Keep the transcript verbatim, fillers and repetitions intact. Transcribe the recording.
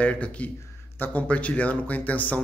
Aqui, tá compartilhando com a intenção.